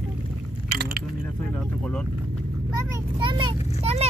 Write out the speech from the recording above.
Y otro, mira, soy de otro color. Papi, dame, dame.